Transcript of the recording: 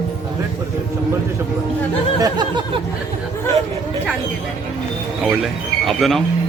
100%, 100चे 100. खूप छान केलंय. आवडलंय. आपलं नाव?